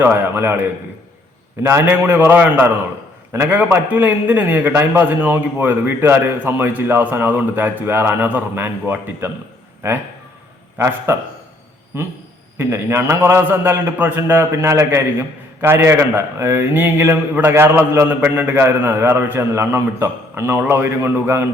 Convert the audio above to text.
മലയാളികൾക്ക്. പിന്നെ അതിന്റെയും കൂടി കുറവേ ഉണ്ടായിരുന്നുള്ളൂ. നിനക്കൊക്കെ പറ്റൂല. എന്തിനു നീയൊക്കെ ടൈം പാസിന് നോക്കി പോയത്? വീട്ടുകാർ സമ്മതിച്ചില്ല, അവസാനം അതുകൊണ്ട് തേച്ച് വേറെ അനദർ മാൻ ഗോട്ടിട്ടെന്ന്. കഷ്ടം. പിന്നെ ഇനി അണ്ണൻ കുറേ ദിവസം എന്തായാലും ഡിപ്രഷന്റെ പിന്നാലൊക്കെ ആയിരിക്കും, കാര്യമാക്കണ്ട. ഇനിയെങ്കിലും ഇവിടെ കേരളത്തിൽ വന്ന് പെണ്ണെടുക്കാതിരുന്നത് വേറെ വിഷയമൊന്നുമില്ല. അണ്ണൻ വിട്ടോ, അണ്ണൻ ഉള്ള ഉയരം കൊണ്ട് ഉഗാണ്ട.